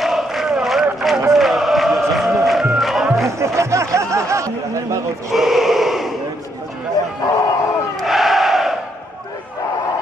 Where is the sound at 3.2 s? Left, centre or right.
Right.